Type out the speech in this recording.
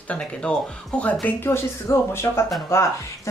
たんだけど、今回勉強してすごい面白かったのが、